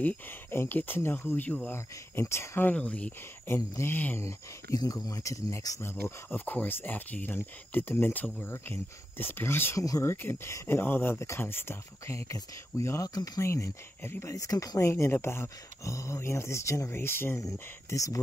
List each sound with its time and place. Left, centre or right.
0.0 s speech: left
2.7 s speech: centre
3.4 s speech: left
4.2 s speech: left
4.7 s speech: left
5.8 s speech: left
9.8 s speech: left
10.1 s speech: left
13.1 s speech: left
13.4 s speech: left
14.8 s speech: left
16.9 s speech: left
17.4 s speech: left